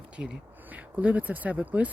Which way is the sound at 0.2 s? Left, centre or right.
Centre.